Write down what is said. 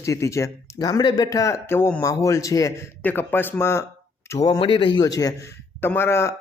સ્થિતિ છે, ગામડે બેઠા કેવો માહોલ છે તે કપાસમાં જોવા મળી રહ્યો છે. તમારા.